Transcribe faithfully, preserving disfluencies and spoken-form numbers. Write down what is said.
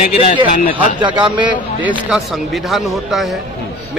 कि राजस्थान में हर जगह में देश का संविधान होता है।